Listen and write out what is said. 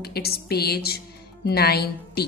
It's page 90.